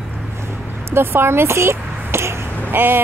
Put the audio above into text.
The pharmacy. And